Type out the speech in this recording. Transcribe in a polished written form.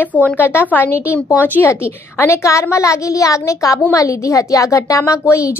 Phone કરતા ફાયરની team પહોંચી હતી અને કારમાં લાગેલી આગને કાબૂમાં લીધી હતી. આ ઘટનામાં કોઈ